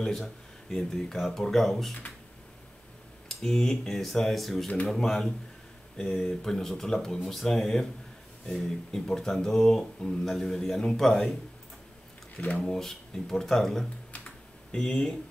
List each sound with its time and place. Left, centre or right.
0.0 s speech: centre
3.3 s speech: centre
12.4 s speech: left
12.6 s speech: centre